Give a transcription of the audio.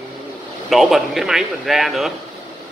đổ bình cái máy mình ra nữa.